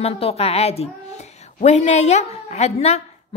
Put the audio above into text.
منطوقة عادي. وهنايا عندنا.